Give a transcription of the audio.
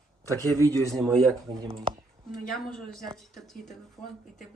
Так я відео знімаю, як мені мить? Ну, я можу взяти твій телефон, і ти.